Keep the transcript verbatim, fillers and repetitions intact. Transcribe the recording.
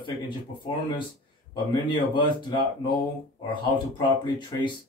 Affect engine performance, but many of us do not know or how to properly trace.